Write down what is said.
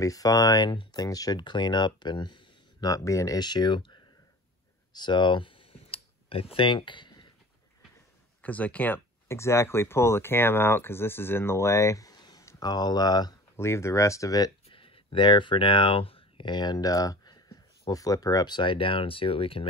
Be fine. Things should clean up and not be an issue. So I think, because I can't exactly pull the cam out because this is in the way, I'll leave the rest of it there for now, and we'll flip her upside down and see what we can